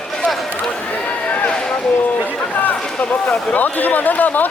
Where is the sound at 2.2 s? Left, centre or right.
Left.